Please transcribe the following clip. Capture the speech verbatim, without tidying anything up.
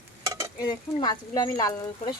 এ দেখুন, মাছগুলো আমি লাল লাল করে।